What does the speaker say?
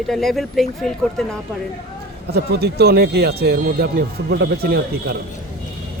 এটা level playing field করতে না পারেন। আচ্ছা, প্রতীক তো অনেকেই আছে, এর মধ্যে আপনি ফুটবলটা বেছে নেওয়ার কী কারণ?